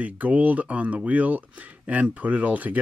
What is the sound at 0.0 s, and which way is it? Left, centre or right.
Speech, right.